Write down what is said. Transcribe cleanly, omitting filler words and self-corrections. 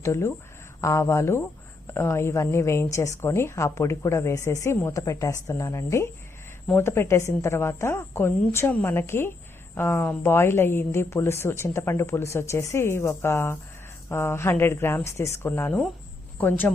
మెంతులు, ఆవాలు ఇవన్నీ వేయించేసుకొని ఆ పొడి కూడా వేసేసి మూత పెట్టేస్తున్నానండి. మూత పెట్టేసిన తర్వాత కొంచెం మనకి బాయిల్ అయ్యింది పులుసు, చింతపండు పులుసు వచ్చేసి ఒక 100 గ్రామ్స్ తీసుకున్నాను. కొంచెం.